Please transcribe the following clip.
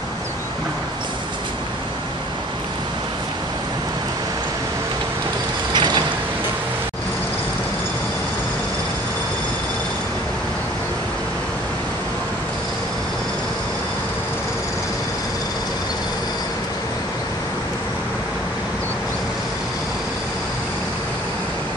(no speech)